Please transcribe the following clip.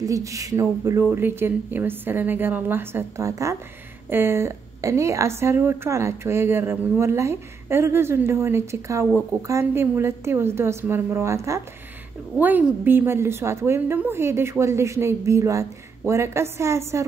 ልጅሽ ነው ብሎ ልጅን የመሰለ ነገር አላህ ሰጥቷታል። እኔ አሰሪዎቿ ናቸው የገረሙኝ። ወላሂ እርግዝ እንደሆነች ካወቁ ከአንዴም ሁለቴ ወስደው አስመርምረዋታል። ወይም ቢመልሷት ወይም ደግሞ ሄደሽ ወልደሽ ነይ ቢሏት ወረቀት ሳያሰሩ።